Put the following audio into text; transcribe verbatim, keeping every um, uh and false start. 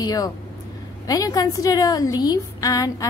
Here, when you consider a leaf and